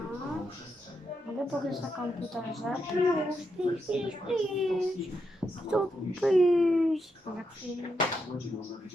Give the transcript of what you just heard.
Mogę pograć na komputerze? Please, please, please, please. Stop, please. Dobra, chwilę.